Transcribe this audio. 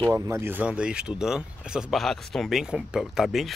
Tô analisando aí, estudando. Essas barracas estão bem, tá bem.